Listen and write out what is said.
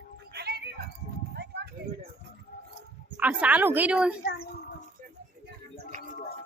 આ ચાલુ કર્યું.